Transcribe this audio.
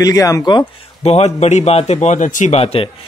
मिल गया हमको, बहुत बड़ी बात है, बहुत अच्छी बात है।